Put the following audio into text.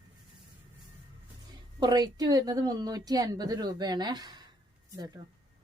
അപ്പോൾ റേറ്റ് വരുന്നത് 350 രൂപയാണ് ഇതട്ടോ.